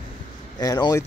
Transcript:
And only